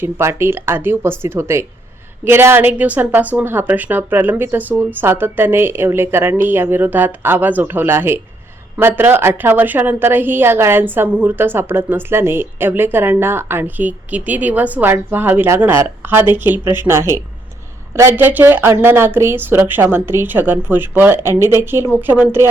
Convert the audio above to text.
पाटील आदी उपस्थित होते. गेल्या अनेक दिवसांपासून हा प्रश्न प्रलंबित असून सातत्याने येवलेकरांनी या विरोधात आवाज उठवला आहे. मात्र 18 वर्षानंतरही या गाळ्यांचा मुहूर्त सापडत नसल्याने येवलेकरांना आणखी किती दिवस वाट पाहावी लागणार हा देखील प्रश्न आहे. राज्याचे अन्न नागरी सुरक्षा मंत्री छगन भुजबळ यांनी देखील मुख्यमंत्री.